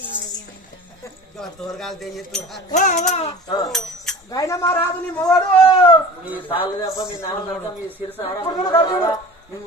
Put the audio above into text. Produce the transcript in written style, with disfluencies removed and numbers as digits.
తోరగాలు తెంచేస్తురా. గైనమ్మా రాదు నీ మొగడు. మీ తాళ్ళు దెబ్బ, మీ నాన్న దెబ్బ, మీ శిరస. మీ.